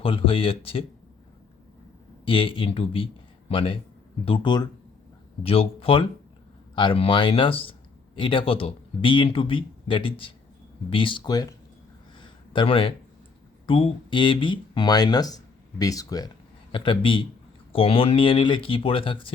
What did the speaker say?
ফল হয়ে যাচ্ছে এ into B, মানে দুটোর যোগফল, আর মাইনাস এইটা কত? B into b, that is b square। তার মানে two a b minus b square। একটা বি কমন নিয়ে নিলে কি পড়ে থাকছে?